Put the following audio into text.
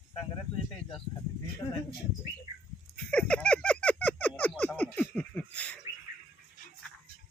सांगऱ्या तुझ्या ते जास्त खाते ते एकच आहे. संग्राम मोठा म्हणा.